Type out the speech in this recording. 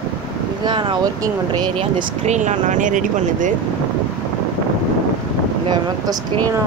இதுதான் நான் ஒர்க்கிங் பண்ணுற ஏரியா. இந்த ஸ்க்ரீன்லாம் நானே ரெடி பண்ணுது. இந்த மொத்த ஸ்க்ரீனும்.